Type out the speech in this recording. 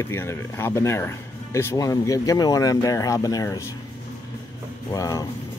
At the end of it, habanero. It's one of them. Give me one of them there habaneros. Wow.